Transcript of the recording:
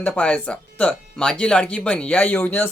पाहायचा. तर माझी लाडकी बहीण या योजनेचा.